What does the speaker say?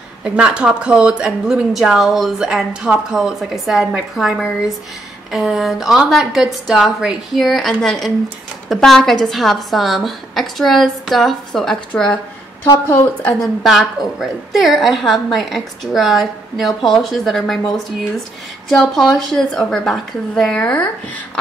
Like matte top coats and blooming gels and top coats, like I said, my primers and all that good stuff right here. And then in the back I just have some extra stuff, so extra top coats, and then back over there I have my extra nail polishes that are my most used gel polishes over back there.